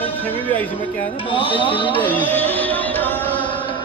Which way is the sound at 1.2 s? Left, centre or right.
Centre.